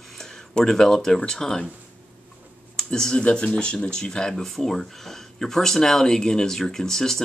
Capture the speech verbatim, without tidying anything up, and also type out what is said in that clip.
or developed over time. This is a definition that you've had before. Your personality, again, is your consistent